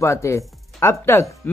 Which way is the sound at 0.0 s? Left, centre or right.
Left.